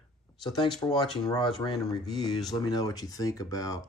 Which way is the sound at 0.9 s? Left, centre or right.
Centre.